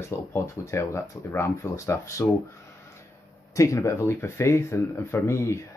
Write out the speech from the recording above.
This little pod hotel was absolutely rammed full of stuff. So taking a bit of a leap of faith, and for me,